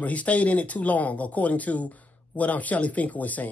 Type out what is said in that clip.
He stayed in it too long, according to what Shelly Finkel is saying.